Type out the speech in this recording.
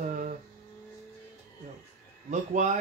You know, look wise.